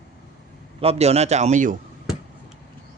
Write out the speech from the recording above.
รอบเดียวน่าจะเอาไม่อยู่